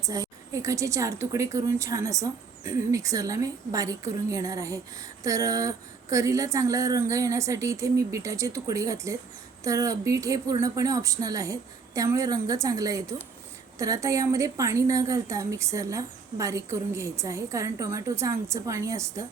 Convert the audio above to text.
आहे. एकाचे चार तुकडे करून छान असं मिक्सरला मी बारीक करून घेणार आहे. तर करीला चांगला रंग येण्यासाठी इथे मी बीटाचे तुकडे घातलेत. तर बीट हे पूर्णपणे ऑप्शनल आहेत, त्यामुळे रंग चांगला येतो. तर आता यामध्ये पाणी न घालता मिक्सरला बारीक करून घ्यायचं आहे, कारण टोमॅटोचं अंगचं पाणी असतं.